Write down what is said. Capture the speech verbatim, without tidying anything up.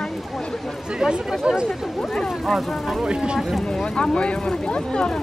А, за второй. А мы в другую сторону.